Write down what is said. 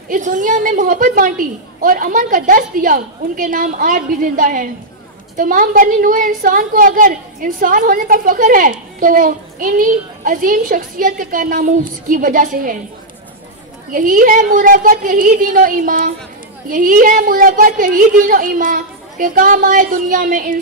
इस दुनिया में मोहब्बत बांटी और अमन का दर्स दिया, उनके नाम आज भी जिंदा हैं। तमाम बनी नूए इंसान को अगर इंसान होने पर फ़ख्र है तो वो इन्हीं अजीम शख्सियत के कारनामों की वजह से है। यही है मुरव्वत, यही दीनो ईमान, यही है मुरव्वत, यही दीनो ईमान के काम आए दुनिया में।